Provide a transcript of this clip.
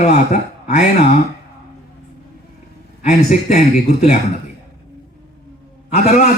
తర్వాత ఆయన శక్తి ఆయనకి గుర్తు లేకుండా పోయింది. ఆ తర్వాత.